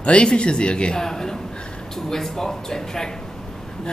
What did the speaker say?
Efficiency, okay. To Westport to attract.